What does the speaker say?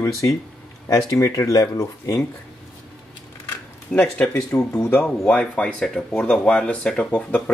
You will see estimated level of ink. Next step is to do the Wi-Fi setup or the wireless setup of the